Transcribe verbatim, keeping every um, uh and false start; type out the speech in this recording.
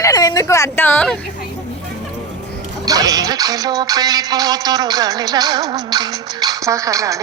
ఎందుకు అర్థం? పల్లకిలో పెళ్లి కూతురు రాణిలా ఉంది, మహారాణి.